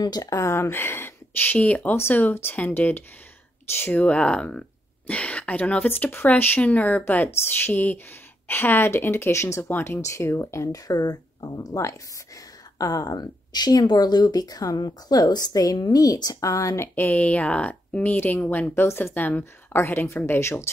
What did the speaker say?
And she also tended to, I don't know if it's depression or, but she had indications of wanting to end her own life. She and Borlú become close. They meet on a meeting when both of them are heading from Besźel